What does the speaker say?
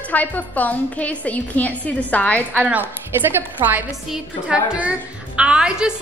Type of phone case that you can't see the sides. I don't know. It's like a privacy protector. I just